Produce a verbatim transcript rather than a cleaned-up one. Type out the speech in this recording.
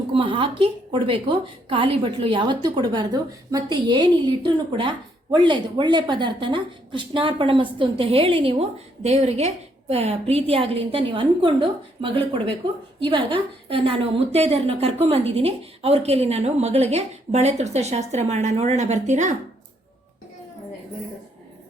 ಕುಂಕುಮ ಹಾಕಿ ಕೊಡಬೇಕು. ಖಾಲಿ ಬಟ್ಲು ಯಾವತ್ತೂ ಕೊಡಬಾರ್ದು. ಮತ್ತು ಏನು ಇಲ್ಲಿ ಇಟ್ಟರು ಕೂಡ ಒಳ್ಳೆಯದು, ಒಳ್ಳೆ ಪದಾರ್ಥನ ಕೃಷ್ಣಾರ್ಪಣ ಮಸ್ತು ಅಂತ ಹೇಳಿ ನೀವು ದೇವರಿಗೆ ಪ್ರೀತಿ ಆಗಲಿ ಅಂತ ನೀವು ಅಂದ್ಕೊಂಡು ಮಗಳಿಗೆ ಕೊಡಬೇಕು. ಇವಾಗ ನಾನು ಮುತ್ತೈದೆಯರನ್ನ ಕರ್ಕೊಂಬಂದಿದ್ದೀನಿ. ಅವ್ರ ಕೈಲಿ ನಾನು ಮಗಳಿಗೆ ಬಳೆ ತೊಡ್ಸೋ ಶಾಸ್ತ್ರ ಮಾಡೋಣ, ನೋಡೋಣ, ಬರ್ತೀರಾ?